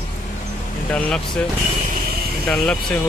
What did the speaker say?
Dunlop से।